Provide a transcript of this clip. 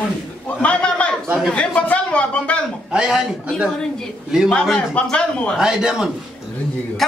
May, may, may. Liin bambelmo waa, bambelmo. Hay, hani. Limo orange. May, may, bambelmo waa. Hay, demon.